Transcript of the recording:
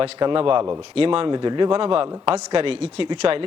Başkanı'na bağlı olur. İmar Müdürlüğü bana bağlı. Asgari 2-3 aylık